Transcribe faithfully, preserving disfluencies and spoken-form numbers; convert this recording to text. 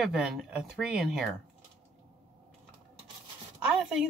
Have been a three in here. I think.